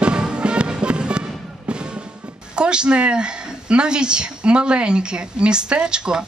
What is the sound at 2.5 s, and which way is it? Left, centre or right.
A woman's voice, right.